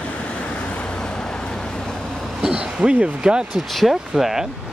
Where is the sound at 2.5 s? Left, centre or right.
Right.